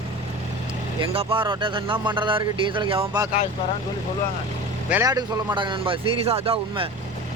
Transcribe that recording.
எங்கப்பா ரொட்டேஷன் தான் பண்ணுறதா இருக்குது, டீசலுக்கு எவன்பா காசு தரான்னு சொல்லி சொல்லுவாங்க. விளையாட்டுக்கு சொல்ல மாட்டாங்க நண்பா, சீரியஸாக அதுதான் உண்மை.